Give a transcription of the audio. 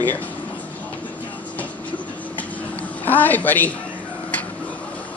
Here. Hi, buddy.